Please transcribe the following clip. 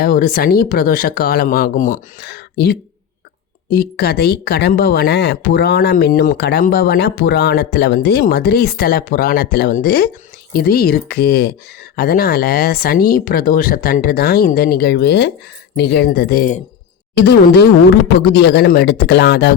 ஒரு சனி பிரதோஷ காலமாகுமோ. இக்கதை கடம்பவன புராணம் என்னும் கடம்பவன புராணத்தில் வந்து மதுரை ஸ்தல புராணத்தில் வந்து இது இருக்குது. அதனால் சனி பிரதோஷத்தன்று தான் இந்த நிகழ்வு நிகழ்ந்தது. இது வந்து ஒரு பகுதியாக நம்ம எடுத்துக்கலாம். அதாவது.